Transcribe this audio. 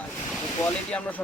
তো কোয়ালিটি আমরা।